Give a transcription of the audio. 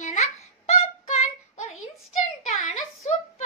Popcorn ஒரு இன்ஸ்டன்டான super.